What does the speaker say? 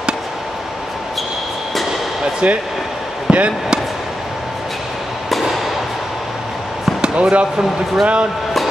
That's it. Again. Load up from the ground.